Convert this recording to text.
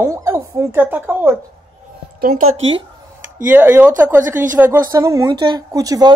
Um é o fungo que ataca o outro. Então tá aqui. E outra coisa que a gente vai gostando muito é cultivar.